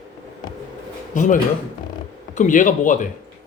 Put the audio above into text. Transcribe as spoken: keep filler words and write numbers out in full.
무슨 말이에요? 그럼 얘가 뭐가 돼?